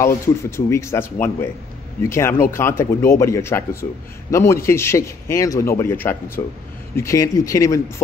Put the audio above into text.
Solitude for 2 weeks, that's one way. You can't have no contact with nobody you're attracted to. Number one, you can't shake hands with nobody you're attracted to. You can't even.